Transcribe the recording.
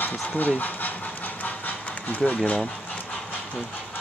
It's pretty good, you know.